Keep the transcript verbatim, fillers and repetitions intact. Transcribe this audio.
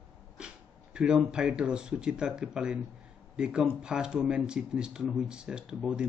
Freedom fighter Sucheta Kripalani become first woman chief minister in which state? ବହୁତ।